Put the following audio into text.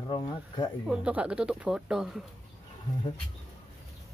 Rong agak iki. Untuk gak ketutup foto.